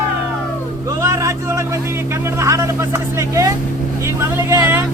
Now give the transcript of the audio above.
ಗೋವಾ ರಾಜ್ಯದೊಳಗೆ ಬಂದೀವಿ ಕನ್ನಡದ ಹಾಡನ್ನು ಪಸರಿಸಲಿಕ್ಕೆ. ಈಗ ಮೊದಲಿಗೆ.